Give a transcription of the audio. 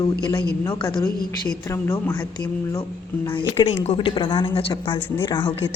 ఇలా ఎన్నో కథలు ఈ క్షేత్రంలో మహత్యంలో ఉన్నాయి. ఇక్కడ ఇంకొకటి ప్రధానంగా చెప్పాల్సింది రాహుకేతు.